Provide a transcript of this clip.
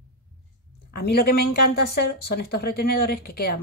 A mí lo que me encanta hacer son estos retenedores que quedan